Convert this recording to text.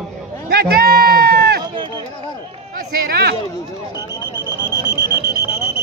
बेटे। सेरा।